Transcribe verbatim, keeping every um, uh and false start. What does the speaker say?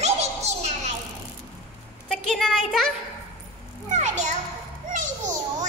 ไม่ได้กินอะไร จะกินอะไรจ๊ะ ก็เดี๋ยวไม่หิว